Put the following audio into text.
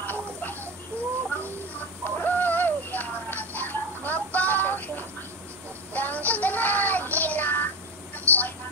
Bapa dan setengah Dina.